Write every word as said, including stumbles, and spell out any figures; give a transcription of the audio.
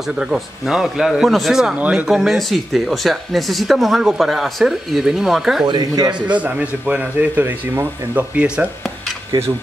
Hace otra cosa. No, claro. Bueno, Seba, me convenciste. O sea, necesitamos algo para hacer y venimos acá. Por y ejemplo, también se pueden hacer esto, lo hicimos en dos piezas, que es un